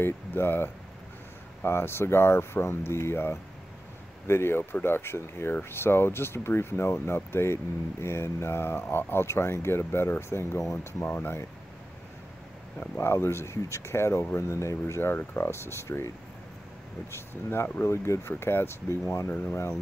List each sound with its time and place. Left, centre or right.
0.0 s speech: left
12.9 s speech: left
17.1 s speech: left
18.3 s speech: left